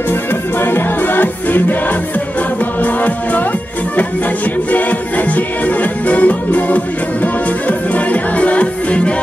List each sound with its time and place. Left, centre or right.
0.6 s music: left
2.8 s music: left
4.6 s music: left